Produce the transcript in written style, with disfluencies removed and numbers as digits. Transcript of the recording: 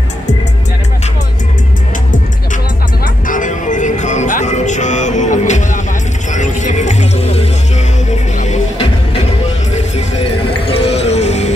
Yeah, the press. You can pull on Saturday, I've been moving calm, don't start no trouble with me. Trying to keep it people in the struggle for me. Couple of 6 a.m. cuddle with me.